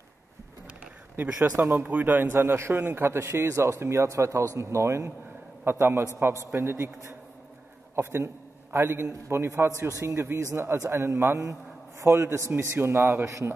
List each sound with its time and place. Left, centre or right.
1.4 s speech: right
1.8 s a man's voice: right
5.7 s a man's voice: right
13.0 s speech: right